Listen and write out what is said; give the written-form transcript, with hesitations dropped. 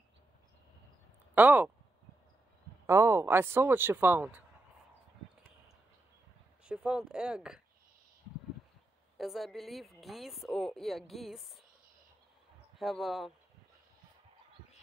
Oh, I saw what she found. She found egg. As I believe geese, or yeah, geese have a.